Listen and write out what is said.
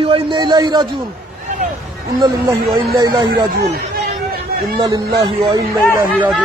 ওয়া ইন্না ইলাইহি রাজিউন। ইন্না লিল্লাহি ওয়া ইন্না ইলাইহি রাজিউন। ইন্না লিল্লাহি ওয়া ইন্না ইলাইহি রাজিউন।